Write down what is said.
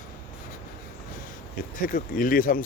태극 1, 2, 3,